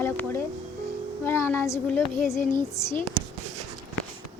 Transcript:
ভালো করে। এবার আনাজগুলো ভেজে নিচ্ছি।